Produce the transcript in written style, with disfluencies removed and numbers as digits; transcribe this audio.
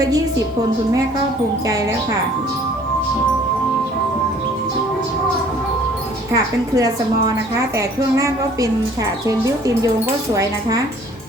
20 คนคุณแม่ก็ภูมิใจแล้วค่ะ ค่ะเป็นเครือสมอนะคะ แต่ช่วงล่างก็เป็นค่ะ เชิงบิ้วตีนโยงก็สวยนะคะ